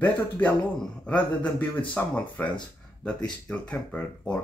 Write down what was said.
Better to be alone rather than be with someone, friends, that is ill-tempered or